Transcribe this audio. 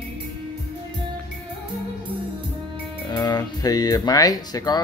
Thì máy sẽ có.